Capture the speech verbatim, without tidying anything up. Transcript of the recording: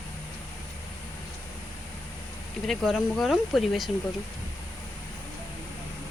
এবারে গরম গরম পরিবেশন করুন।